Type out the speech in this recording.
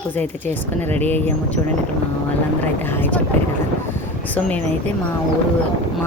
పూజ అయితే చేసుకుని రెడీ అయ్యాము. చూడండి, ఇక్కడ మా వాళ్ళందరూ అయితే హాయ్ చెప్పారు కదా. సో మేమైతే మా ఊరు మా